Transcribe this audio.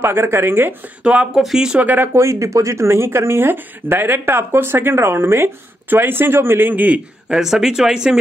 अगर करेंगे तो आपको फीस वगैरह कोई डिपॉजिट नहीं करनी है। डायरेक्ट आपको सेकंड राउंड में चॉइसें जो मिलेंगी, सभी चॉइसें।